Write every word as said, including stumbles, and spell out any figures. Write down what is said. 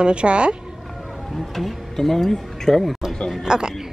Wanna try? Okay. Don't mind me. Try one. Okay.